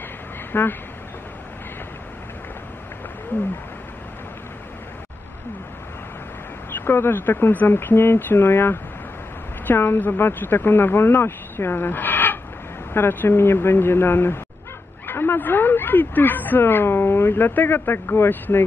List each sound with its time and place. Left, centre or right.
0.5 s speech: left
6.7 s speech: left